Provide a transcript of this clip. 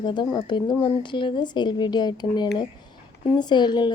സ്വാഗതം. അപ്പോൾ ഇന്നും വന്നിട്ടുള്ളത് സെയിൽ വീഡിയോ ആയിട്ട് തന്നെയാണ്. ഇന്ന് സെയിലിനുള്ള